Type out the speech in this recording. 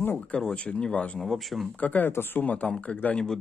Ну, короче, неважно. В общем, какая-то сумма там когда-нибудь.